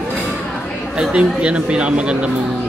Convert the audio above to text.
I think yan ang pinakamaganda mong